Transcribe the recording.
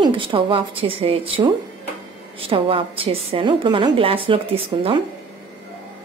ఇంకా stove off చేసేయచ్చు. Stove off చేసాను. ఇప్పుడు మనం గ్లాస్లోకి తీసుకుందాం.